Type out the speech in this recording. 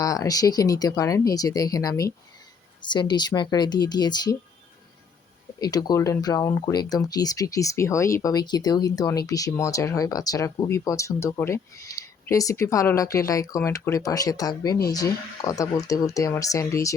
সেঁকে নিতে পারেন। এই যে দেখেন আমি স্যান্ডউইচ মেকারে দিয়ে দিয়েছি, একটু গোল্ডেন ব্রাউন করে একদম ক্রিস্পি ক্রিস্পি হয়। এভাবে খেতেও কিন্তু অনেক বেশি মজার হয়, বাচ্চারা খুবই পছন্দ করে। রেসিপি ভালো লাগলে লাইক কমেন্ট করে পাশে থাকবেন। এই যে কথা বলতে বলতে আমার স্যান্ডউইচ।